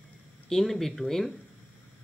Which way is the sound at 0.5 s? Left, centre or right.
Centre.